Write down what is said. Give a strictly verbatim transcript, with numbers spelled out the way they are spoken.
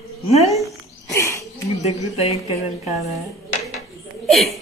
नहीं देखो तो एक कैसन खा रहा है।